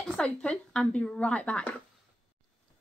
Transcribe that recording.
This open and be right back.